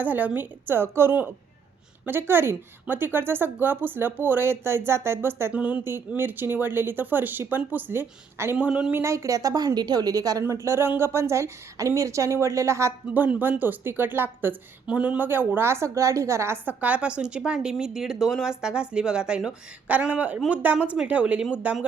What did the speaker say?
झाल्यावर मी करू म्हणजे करीन. मग तिकडचं सगळं पुसलं, पोरं येत आहेत जात आहेत बसतायत म्हणून ती मिरची निवडलेली तर फरशी पण पुसली. आणि म्हणून मी ना इकडे आता भांडी ठेवलेली, कारण म्हटलं रंग पण जाईल आणि मिरच्या निवडलेला हात भनभनतोच, तिखट लागतंच. म्हणून मग एवढा सगळा ढिगारा. आज सकाळपासूनची भांडी मी 1:30-2 वाजता घासली बघा ताईनो, कारण मुद्दामच मी ठेवलेली, मुद्दाम.